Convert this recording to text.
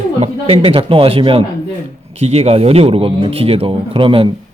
막 뺑뺑 작동하시면 기계가 열이 오르거든요. 기계도. 그러면.